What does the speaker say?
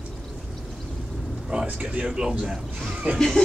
Right, let's get the oak logs out.